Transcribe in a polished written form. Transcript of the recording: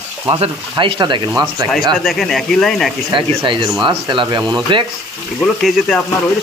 মাছের সাইজটা দেখেন, মাছটা সাইজটা দেখেন, একই লাইন একই সাইজের মাছ, তেলাপিয়া মনোসেক্স। এগুলো কেজিতে আপনার ওই